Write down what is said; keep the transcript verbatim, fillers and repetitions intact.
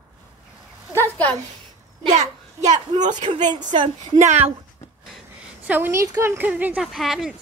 Let's go. Yeah, yeah, we must convince them now. So we need to go and convince our parents.